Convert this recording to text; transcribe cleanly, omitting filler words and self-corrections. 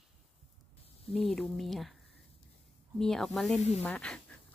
นี่ดูเมีย เมียออกมาเล่นหิมะ